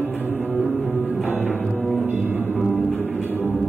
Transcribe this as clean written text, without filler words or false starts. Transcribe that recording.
(no speech)